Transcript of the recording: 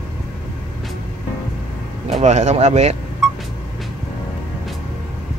Và hệ thống ABS.